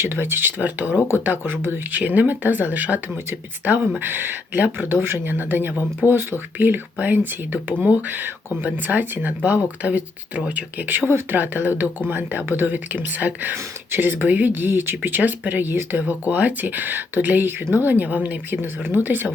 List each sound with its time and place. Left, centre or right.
0.0 s speech: right
0.6 s speech: right
0.9 s speech: left
1.2 s speech: right